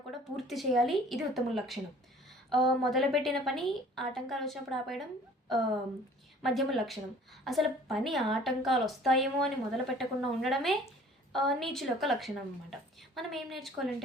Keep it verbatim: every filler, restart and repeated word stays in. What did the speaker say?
కూడా పూర్తి చేయాలి, ఇది ఉత్తమ లక్షణం. మొదలుపెట్టిన పని ఆటంకాలు వచ్చినప్పుడు ఆపేయడం మధ్యమ లక్షణం. అసలు పని ఆటంకాలు వస్తాయేమో అని మొదలు పెట్టకుండా ఉండడమే నీచుల యొక్క లక్షణం అన్నమాట. మనం ఏం నేర్చుకోవాలంటే.